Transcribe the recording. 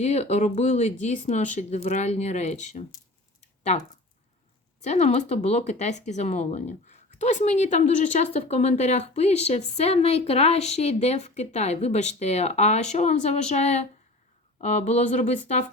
Робили дійсно шедевральні речі. Так, це намисто було китайське замовлення. Хтось мені там дуже часто в коментарях пише: все найкраще йде в Китай. Вибачте, а що вам заважає було зробити ставку?